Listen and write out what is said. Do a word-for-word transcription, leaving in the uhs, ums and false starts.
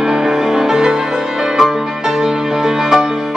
(no speech)